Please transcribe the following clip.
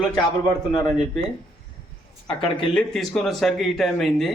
చేపలు పడుతున్నారని చెప్పి అక్కడికి వెళ్ళి తీసుకొని వచ్చేసరికి ఈ టైం అయింది.